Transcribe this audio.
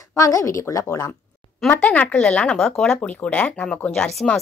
வாங்க வீடியோக்குள்ளே போகலாம். மற்ற நாட்கள்லாம் நம்ம கோலப்பொடி கூட நம்ம கொஞ்சம் அரிசி மாவு.